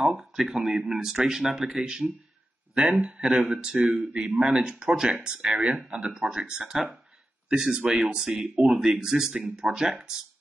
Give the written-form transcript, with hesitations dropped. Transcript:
Click on the administration application, then head over to the Manage Projects area under Project Setup. This is where you'll see all of the existing projects.